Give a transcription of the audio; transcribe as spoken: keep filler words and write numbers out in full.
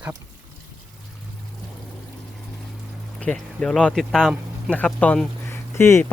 ครับ โอเค เดี๋ยวรอติดตามนะครับตอนที่